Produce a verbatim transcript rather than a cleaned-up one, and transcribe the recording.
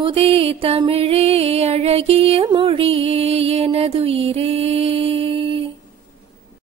அமுதே தமிழே அழகிய மொழியே எனதுயிரே.